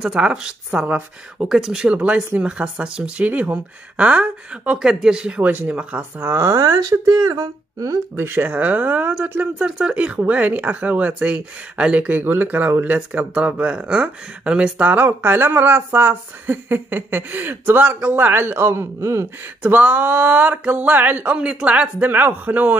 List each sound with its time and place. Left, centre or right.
0.0 s speech: centre
6.6 s speech: right
8.2 s speech: right
8.5 s speech: right
19.6 s speech: right